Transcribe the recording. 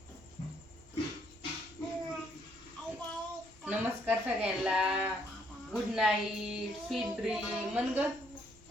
नमस्कार सगळ्यांना, good night, sweet dream. मन ग.